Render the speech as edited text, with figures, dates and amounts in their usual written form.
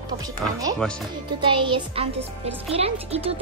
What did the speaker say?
Popsikany. A, właśnie. Tutaj jest antyperspirant i tutaj.